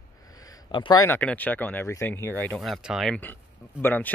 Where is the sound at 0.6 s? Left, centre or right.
Centre.